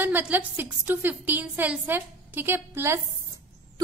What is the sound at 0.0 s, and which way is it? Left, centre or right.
A woman's voice, right.